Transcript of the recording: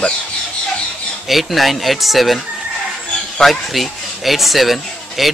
89875387।